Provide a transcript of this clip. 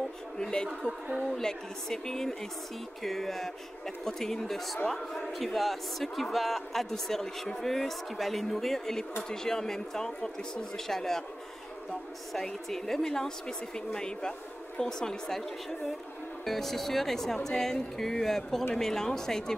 Le lait de coco, la glycérine ainsi que la protéine de soie, ce qui va adoucir les cheveux, ce qui va les nourrir et les protéger en même temps contre les sources de chaleur. Donc, ça a été le mélange spécifique Maëva pour son lissage de cheveux. C'est sûr et certain que pour le mélange, ça a été